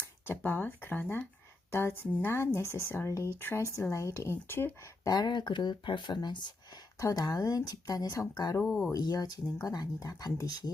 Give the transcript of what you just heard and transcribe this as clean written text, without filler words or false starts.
자, but 그러나 does not necessarily translate into better group performance. 더 나은 집단의 성과로 이어지는 건 아니다. 반드시.